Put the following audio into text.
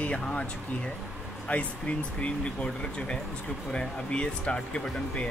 यहाँ आ चुकी है। Ice cream screen recorder जो है उसके ऊपर है। अभी ये स्टार्ट के बटन पे है।